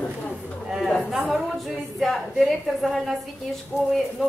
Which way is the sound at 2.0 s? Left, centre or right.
Centre.